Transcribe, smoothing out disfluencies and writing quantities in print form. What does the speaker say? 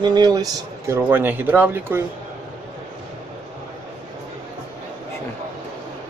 Змінились, керування гідравлікою. Ще.